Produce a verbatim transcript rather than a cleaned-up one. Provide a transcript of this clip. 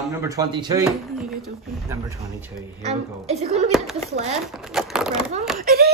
Number twenty-two. You get open. Number twenty-two. Here we go. Um, Is it going to be like the sled? Present? It